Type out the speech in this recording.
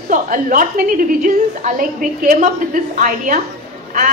So a lot many revisions are like we came up with this idea.